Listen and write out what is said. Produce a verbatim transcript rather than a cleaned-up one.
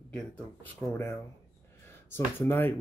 Get it to scroll down. So tonight.